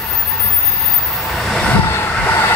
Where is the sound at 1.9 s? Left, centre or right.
Left.